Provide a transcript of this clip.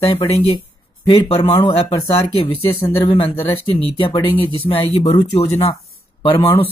पढ़ेंगे। फिर परमाणु अप्रसार के विशेष संदर्भ में अंतर्राष्ट्रीय नीतियां पढ़ेंगे, जिसमें आएगी भरूच योजना, परमाणु।